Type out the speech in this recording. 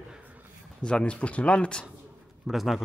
Zadnji izpušni lonec, brez znakov.